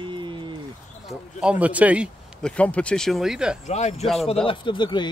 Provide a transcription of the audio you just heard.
So on the tee, the competition leader. Drive just for the left of the green.